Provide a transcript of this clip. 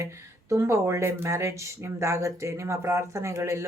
ತುಂಬ ಒಳ್ಳೆ ಮ್ಯಾರೇಜ್ ನಿಮ್ದಾಗತ್ತೆ. ನಿಮ್ಮ ಪ್ರಾರ್ಥನೆಗಳೆಲ್ಲ.